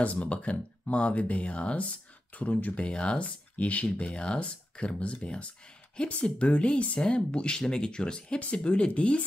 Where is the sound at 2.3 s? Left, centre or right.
Left.